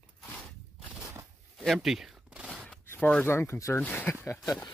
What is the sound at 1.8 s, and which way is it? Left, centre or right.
Speech, centre.